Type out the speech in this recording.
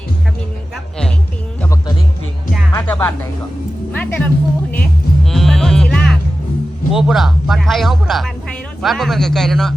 ขมิ้นกับ เออ ตะลิงปิง กับบักตะลิงปิง จ้ะ มาจากบ้านไหนก่อน มาแต่ดอนกูคนนี้ อืม อำเภอโนนศิลา โอ้พุ่นอ่ะบ้านไผ่เฮาพุ่นอ่ะ บ้านไผ่โนนศิลา บ้านบ่แม่นไกลๆเด้อเนาะ